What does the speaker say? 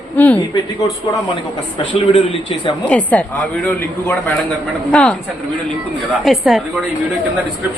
ఈ పెట్టికోట్స్ కూడా మనకి ఒక special video release చేశాము. Yes sir. ఆ వీడియో లింక్ కూడా మేడం గారు, madam, centre video link ఉంది కదా, Yes, sir. అది కూడా ఈ వీడియో కింద డిస్క్రిప్షన్.